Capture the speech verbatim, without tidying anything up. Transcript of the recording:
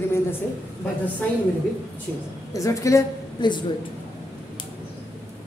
Remain the same, but the sign will be changed. Is that clear? Please do it.